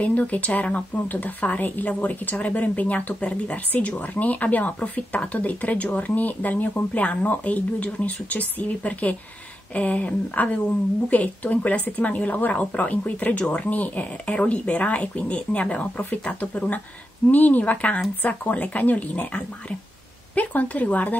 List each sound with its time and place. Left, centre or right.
0.0 s a woman's voice: left